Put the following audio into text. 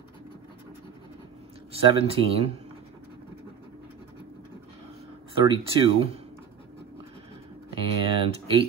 17, 32, and 8.